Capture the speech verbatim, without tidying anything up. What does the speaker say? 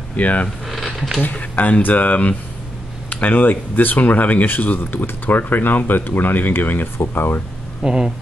Yeah. Okay. And um, I know like this one we're having issues with the, with the torque right now, but we're not even giving it full power. Mm-hmm.